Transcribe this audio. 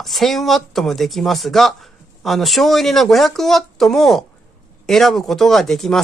1000W もできますが、省エネな 500W も選ぶことができます。